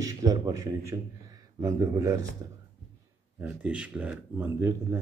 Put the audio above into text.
Teshiklar bor, shuning uchun mandibular teshiklar, mandibula.